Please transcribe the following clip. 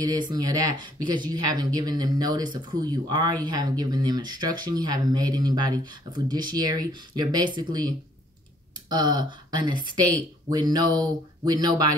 This and your that, because you haven't given them notice of who you are. You haven't given them instruction. You haven't made anybody a fiduciary. You're basically an estate with nobody.